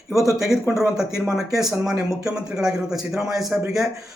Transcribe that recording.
ಇವತ್ತು ತೆಗೆದುಕೊಂಡಿರುವಂಥ ತೀರ್ಮಾನಕ್ಕೆ ಸನ್ಮಾನ್ಯ ಮುಖ್ಯಮಂತ್ರಿಗಳಾಗಿರುವಂಥ ಸಿದ್ದರಾಮಯ್ಯ ಸಾಹೇಬರಿಗೆ.